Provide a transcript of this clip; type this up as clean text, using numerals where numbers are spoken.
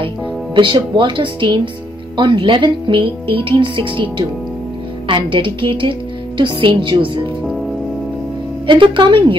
Bishop Walter Staines on 11th May 1862 and dedicated to Saint Joseph. In the coming